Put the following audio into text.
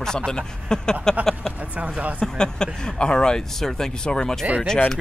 Or something. That sounds awesome, man. All right, sir. Thank you so very much for chatting.